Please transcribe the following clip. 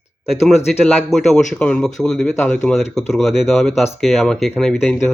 তাই তোমরা যেটা লাগবে ওইটা অবশ্যই কমেন্ট বক্সে বলে দিবে, তাহলে তোমাদেরকে উত্তরগুলো দিয়ে দেওয়া হবে। তো আজকে আমাকে এখানে বিদায় নিতে।